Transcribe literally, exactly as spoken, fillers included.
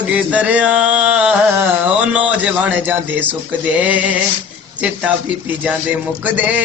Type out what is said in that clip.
گئے دریا، اوہ نوجوان جاندے سکدے، چٹا پی پی جاندے مکدے۔